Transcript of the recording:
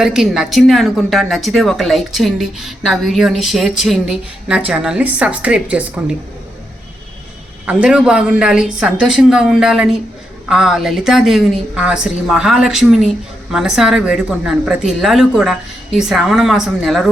అందరికీ నచ్చింది అనుకుంటా. నచ్చితే ఒక లైక్ చేయండి, నా వీడియోని షేర్ చేయండి, నా ఛానల్ని సబ్స్క్రైబ్ చేసుకోండి. అందరూ బాగుండాలి, సంతోషంగా ఉండాలని ఆ లలితాదేవిని, ఆ శ్రీ మహాలక్ష్మిని మనసారా వేడుకుంటున్నాను. ప్రతి ఇల్లాలు కూడా ఈ శ్రావణ మాసం నెల